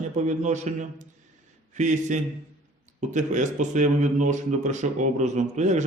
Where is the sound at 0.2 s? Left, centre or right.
Right.